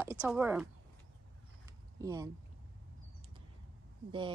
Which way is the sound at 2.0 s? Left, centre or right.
Centre.